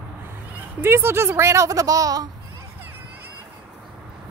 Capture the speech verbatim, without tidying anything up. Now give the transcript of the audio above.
Diesel just ran over the ball.